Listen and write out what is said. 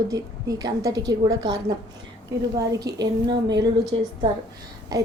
దీనికి అంతటికీ కూడా కారణం. మీరు వారికి ఎన్నో మేలులు చేస్తారు.